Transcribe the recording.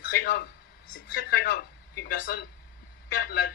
Très grave, c'est très très grave qu'une personne perde la vie.